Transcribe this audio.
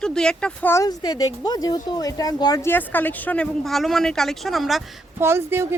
একটু দুই একটা ফলস দিয়ে দেখবো, যেহেতু এটা গর্জিয়াস কালেকশন এবং ভালো মানের কালেকশন, আমরা ফলস দিয়েও।